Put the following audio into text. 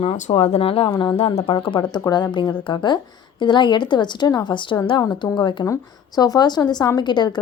So அதனால் அவனை வந்து அந்த பழக்கப்படுத்தக்கூடாது அப்படிங்கிறதுக்காக இதெல்லாம் எடுத்து வச்சுட்டு நான் ஃபஸ்ட்டு வந்து அவனை தூங்க வைக்கணும். ஸோ ஃபர்ஸ்ட் வந்து சாமிக்கிட்ட இருக்கிற